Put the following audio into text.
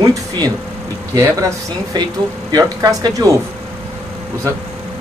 Muito fino e quebra assim, feito pior que casca de ovo. Usa.